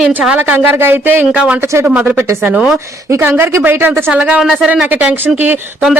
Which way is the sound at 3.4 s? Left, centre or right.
Right.